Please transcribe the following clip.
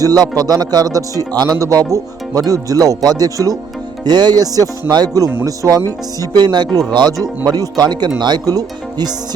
జిల్లా ప్రధాన కార్యదర్శి ఆనందబాబు మరియు జిల్లా ఉపాధ్యక్షులు, ఏఐఎస్ఎఫ్ నాయకులు మునిస్వామి, సిపిఐ నాయకులు రాజు మరియు స్థానిక నాయకులు ఈ.